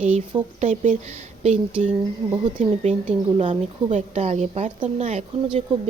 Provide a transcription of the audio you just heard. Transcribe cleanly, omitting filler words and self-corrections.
এই ফোক টাইপের পেন্টিং, বহুথিমি পেন্টিংগুলো আমি খুব একটা আগে পারতাম না, এখনও যে খুব।